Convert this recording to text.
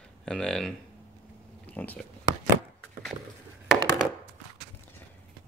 And then, one sec.